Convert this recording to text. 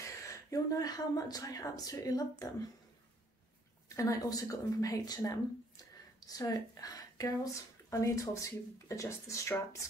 You'll know how much I absolutely love them. And I also got them from H&M. So girls, I need to obviously adjust the straps.